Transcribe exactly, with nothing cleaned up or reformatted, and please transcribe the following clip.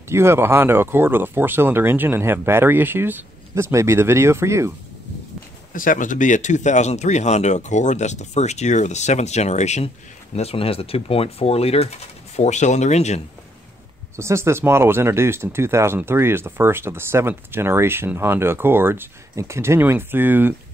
Do you have a Honda Accord with a four-cylinder engine and have battery issues? This may be the video for you. This happens to be a two thousand three Honda Accord. That's the first year of the seventh generation, and this one has the two point four liter four-cylinder engine. So since this model was introduced in two thousand three as the first of the seventh generation Honda Accords, and continuing through